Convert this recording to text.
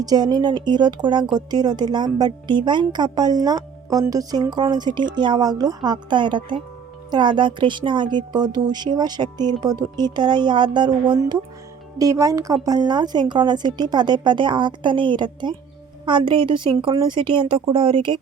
ಜರ್ನಿನಲ್ಲಿ ಇರೋದು ಕೂಡ ಗೊತ್ತಿರೋದಿಲ್ಲ. ಬಟ್ ಡಿವೈನ್ ಕಪಲ್ನ ಒಂದು ಸಿಂಕ್ರೋನಿಸಿಟಿ ಯಾವಾಗಲೂ ಆಗ್ತಾ ಇರುತ್ತೆ. ರಾಧಾಕೃಷ್ಣ ಆಗಿರ್ಬೋದು, ಶಿವಶಕ್ತಿ ಇರ್ಬೋದು, ಈ ಥರ ಯಾವ್ದಾದ್ರು ಒಂದು ಡಿವೈನ್ ಕಪಲ್ನ ಸಿಂಕ್ರೋನಿಸಿಟಿ ಪದೇ ಪದೇ ಆಗ್ತಾನೇ ಇರುತ್ತೆ. ಆದರೆ ಇದು ಸಿಂಕ್ರೋನಿಸಿಟಿ ಅಂತ ಕೂಡ ಅವರಿಗೆ.